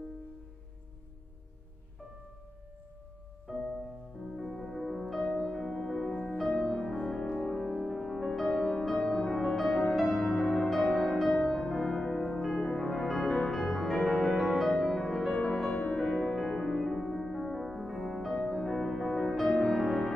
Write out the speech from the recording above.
(no speech)